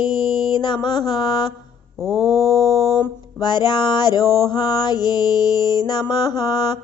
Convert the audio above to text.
നമഃ. ഓം വരാരോഹായൈ നമഃ.